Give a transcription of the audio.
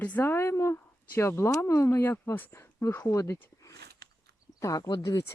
Обрізаємо чи обламуємо, як у вас виходить. Так, от дивіться.